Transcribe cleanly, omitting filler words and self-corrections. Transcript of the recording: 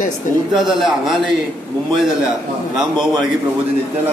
खूपदा जाल्या हांगा न्ही, मुंबय जाल्या, रामभाऊ म्हाळगी प्रबोधिनी.